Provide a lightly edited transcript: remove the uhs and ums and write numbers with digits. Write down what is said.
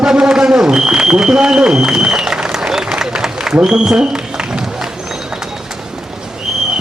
కొట్టండి, గట్టిగా అండి. Welcome sir.